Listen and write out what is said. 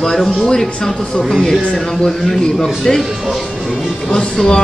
Var om bord, ikke sant, og så kom Jeltsin om bord med noen livvakter. Og så.